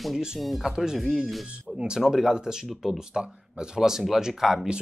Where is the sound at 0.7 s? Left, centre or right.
Centre.